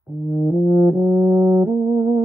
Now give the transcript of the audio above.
(no speech)